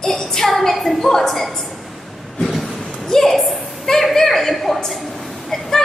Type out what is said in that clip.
Tell him it's important. Yes, very, very important.